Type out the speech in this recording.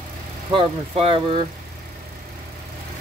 Carbon fiber.